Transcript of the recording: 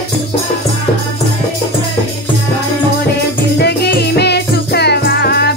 मोरे जिंदगी में सुखवा।